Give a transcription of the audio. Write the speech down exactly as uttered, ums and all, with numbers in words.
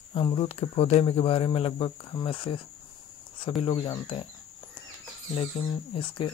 अमरूद के पौधे में के बारे में लगभग हम में से सभी लोग जानते हैं, लेकिन इसके।